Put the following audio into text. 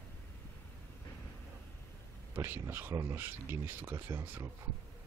Υπάρχει ένας χρόνος στην κίνηση του κάθε ανθρώπου.